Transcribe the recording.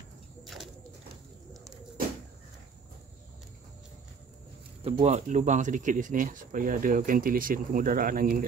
Kita buat lubang sedikit di sini supaya ada ventilation, pengudaraan angin kat.